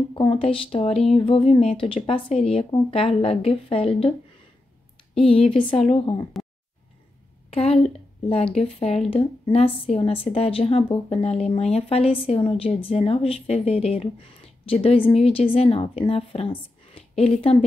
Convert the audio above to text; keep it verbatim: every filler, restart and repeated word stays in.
Conta a história e envolvimento de parceria com Karl Lagerfeld e Yves Saint Laurent. Karl Lagerfeld nasceu na cidade de Hamburgo, na Alemanha, faleceu no dia dezenove de fevereiro de dois mil e dezenove, na França. Ele também